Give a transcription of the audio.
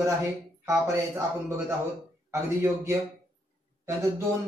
आहे, हा पर्याय आपण बघत आहोत, अगदी योग्य. त्यानंतर 2.